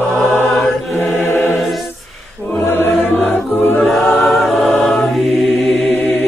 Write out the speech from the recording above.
Por la Inmaculada.